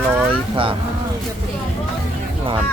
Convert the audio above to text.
100 ค่ะ ร้าน